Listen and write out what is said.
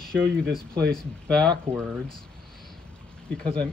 Show you this place backwards because I'm